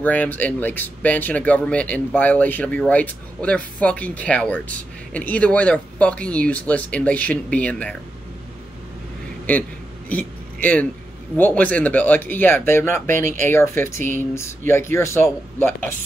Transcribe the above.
Programs and expansion of government in violation of your rights, or they're fucking cowards. And either way, they're fucking useless and they shouldn't be in there. And what was in the bill? Like, yeah, they're not banning AR-15s. Like, your assault